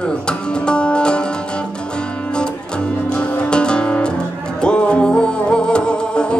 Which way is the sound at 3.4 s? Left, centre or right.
Centre.